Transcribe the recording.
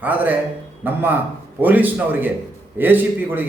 ಆದರೆ ನಮ್ಮ ಪೊಲೀಸ್ನವರಿಗೆ, ACPಗಳಿಗೆ.